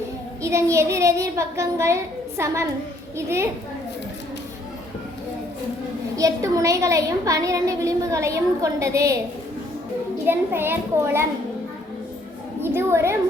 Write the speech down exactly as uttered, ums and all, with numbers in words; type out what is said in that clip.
இதன் எதிரெதிர் பக்கங்கள் சமம். இது எட்டு முனைகளையும் பனிரெண்டு விளிம்புகளையும் கொண்டது. இதன் பெயர் கோளம். இது ஒரு.